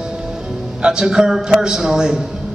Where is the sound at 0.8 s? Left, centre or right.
Centre.